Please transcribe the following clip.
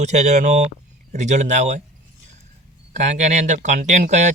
છે જો એનો રિઝલ્ટ ના હોય, કારણ કે એની અંદર કન્ટેન્ટ કયા.